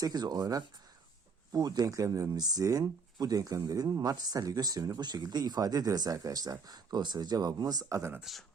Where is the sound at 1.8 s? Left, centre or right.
Right.